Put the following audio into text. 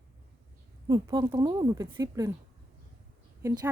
นู่นพวงตรงนู้นเป็นซิบเลย เห็นชัด